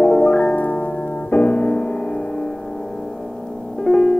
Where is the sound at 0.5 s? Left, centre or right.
Left.